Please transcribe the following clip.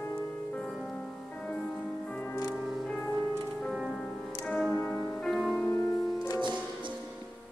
(no speech)